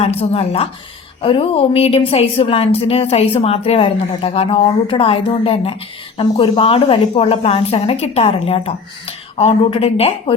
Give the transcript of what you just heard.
Plants ഒന്നും അല്ല, ഒരു മീഡിയം സൈസ് പ്ലാന്റ്സിന് സൈസ് മാത്രമേ വരുന്നുള്ളൂ കേട്ടോ. കാരണം ഓൺ റൂട്ടഡ് ആയതുകൊണ്ട് തന്നെ നമുക്ക് ഒരുപാട് വലിപ്പമുള്ള പ്ലാന്റ്സ് അങ്ങനെ കിട്ടാറില്ല കേട്ടോ. ഓൺ റൂട്ടഡിന്റെ ഒരു